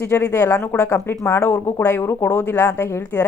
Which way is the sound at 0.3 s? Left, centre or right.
Left.